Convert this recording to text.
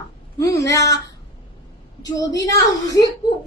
যদি না আমাকে খুব।